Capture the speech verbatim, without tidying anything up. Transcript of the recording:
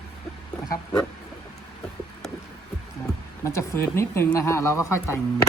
นะครับ มันจะฝืดนิดนึงนะฮะ เราก็ค่อยแต่ง